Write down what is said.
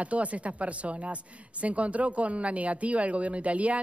A todas estas personas. Se encontró con una negativa del gobierno italiano.